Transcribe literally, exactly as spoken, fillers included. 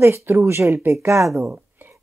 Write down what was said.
Destruye el pecado.